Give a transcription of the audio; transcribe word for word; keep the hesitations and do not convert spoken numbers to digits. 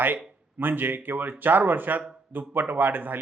आहे. म्हणजे केवळ चार वर्षात दुप्पट वाढ झाली.